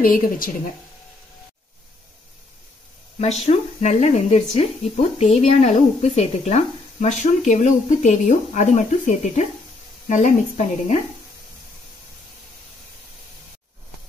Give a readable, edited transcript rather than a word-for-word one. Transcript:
வேக வச்சிடுங்க. மஷ்ரூம் நல்லா வெந்துடுச்சு. இப்போ தேவையான அளவு உப்பு சேர்த்துக்கலாம். மஷ்ரூம்க்கு எவ்வளோ உப்பு தேவையோ அது மட்டும் சேர்த்துட்டு நல்லா மிக்ஸ் பண்ணிடுங்க.